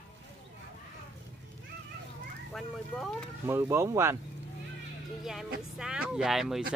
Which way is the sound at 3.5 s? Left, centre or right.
Centre.